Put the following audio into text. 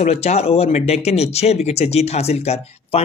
4 over में डेक्कन ने 6 wicket से जीत हासिल कर।